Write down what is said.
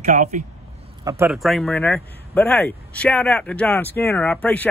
Coffee. I put a creamer in there. But hey, shout out to John Skinner. I appreciate.